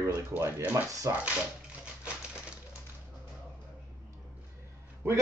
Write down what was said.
Really cool idea. It might suck, but. We